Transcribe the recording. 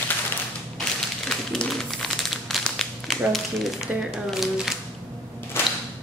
Look at these. Real cute. They're